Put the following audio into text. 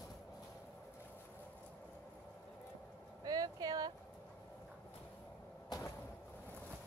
Move, Kayla.